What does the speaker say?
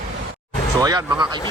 So ayan mga kaibigan.